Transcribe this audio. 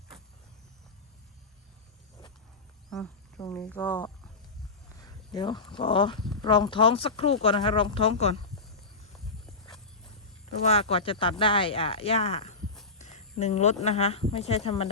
อ่ะช่วงนี้ก็ เดี๋ยวขอรองท้องสักครู่ก่อนนะคะ รองท้องก่อน เพราะว่ากว่าจะตัดได้อ่ะหญ้า หนึ่งรถนะคะ ไม่ใช่ธรรมดา